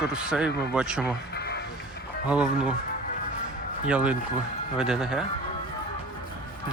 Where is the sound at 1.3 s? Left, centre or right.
Left.